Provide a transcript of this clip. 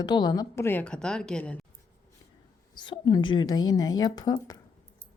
Dolanıp buraya kadar gelelim. Sonuncuyu da yine yapıp.